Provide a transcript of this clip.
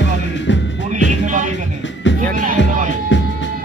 पूरी जिम्मेवारी कन्नै।